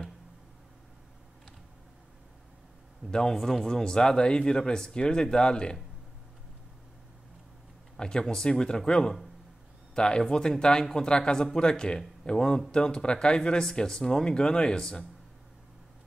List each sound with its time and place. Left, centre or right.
3.1 s a man's voice: centre
8.0 s a man's voice: centre